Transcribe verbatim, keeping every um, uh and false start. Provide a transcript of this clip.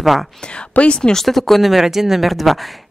два. Поясню, что такое номер один, номер два.